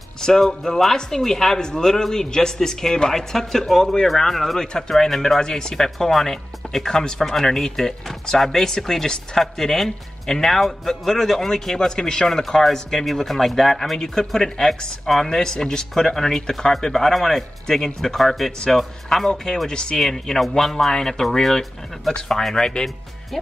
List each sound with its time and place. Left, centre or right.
0.2 s speech: centre
1.6 s a man's voice: left; by 4.6 s centre
4.6 s a man's voice: centre
5.4 s speech: left; by 13.9 s centre
13.9 s a man's voice: left
16.8 s speech: centre
18.1 s speech: centre
18.7 s speech: left
19.0 s speech: centre
19.7 s a man's voice: left
20.5 s speech: centre